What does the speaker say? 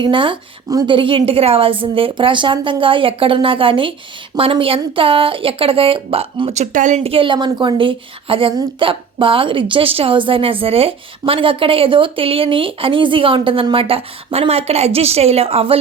తిరిగినా మనం తిరిగి ఇంటికి రావాల్సిందే. ప్రశాంతంగా ఎక్కడున్నా కానీ మనం ఎంత ఎక్కడికి చుట్టాలింటికి వెళ్ళామనుకోండి, అది ఎంత బాగా రిచెస్ట్ హౌస్ అయినా సరే మనకు అక్కడ ఏదో తెలియని అనీజీగా ఉంటుందన్నమాట. మనం అక్కడ అడ్జస్ట్ అవ్వలేము.